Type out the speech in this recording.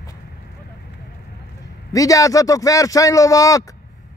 Vigyázzatok, versenylovak!